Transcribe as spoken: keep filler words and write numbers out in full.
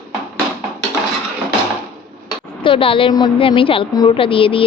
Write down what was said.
তো ডালের মধ্যে আমি চাল কুমড়োটা দিয়ে দিয়ে।